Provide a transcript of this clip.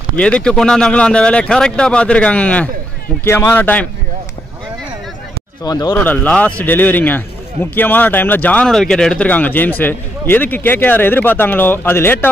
எதுக்கு கொண்டாந்தாங்களோ அந்த வேலையை கரெக்டாக பார்த்துருக்காங்கங்க. முக்கியமான டைம். ஸோ அந்த ஓவரோட லாஸ்ட் டெலிவரிங்க. முக்கியமான டைமில் ஜானோட விக்கெட் எடுத்திருக்காங்க ஜேம்ஸு. எதுக்கு கேகேஆர் எதிர்பார்த்தாங்களோ அது லேட்டாக.